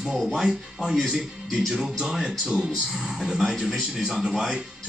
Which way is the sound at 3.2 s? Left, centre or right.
Centre.